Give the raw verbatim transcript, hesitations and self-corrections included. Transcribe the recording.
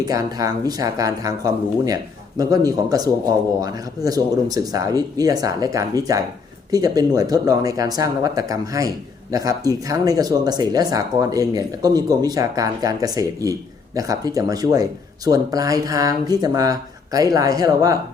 การทางวิชาการทางความรู้เนี่ยมันก็มีของกระทรวงอวนะครับกระทรวงอุดมศึกษาวิทยาศาสตร์และการวิจัย ที่จะเป็นหน่วยทดลองในการสร้างนวัตกรรมให้นะครับ อีกทั้งในกระทรวงเกษตรและสหกรณ์เองเนี่ยก็มีกรมวิชาการการเกษตรอีกนะครับที่จะมาช่วย ส่วนปลายทางที่จะมา guideline ให้เราว่า